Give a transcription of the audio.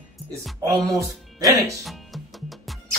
It's almost finished.